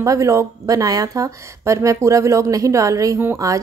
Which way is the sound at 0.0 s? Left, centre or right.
Right.